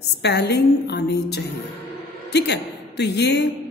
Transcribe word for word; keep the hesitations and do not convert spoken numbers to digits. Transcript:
Spelling आनी चाहिए, ठीक है। तो ये।